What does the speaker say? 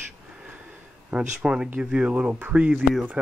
I just want to give you a little preview of